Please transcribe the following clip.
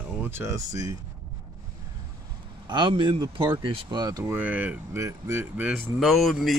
I want y'all to see. I'm in the parking spot where there's no need.